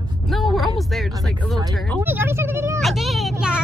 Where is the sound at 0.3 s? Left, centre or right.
Centre.